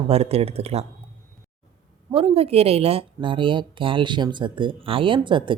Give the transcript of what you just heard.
வறுத்து எடுத்துக்கலாம். முருங்கைக்கீரையில் நிறைய கால்சியம் சத்து, அயன் சத்து.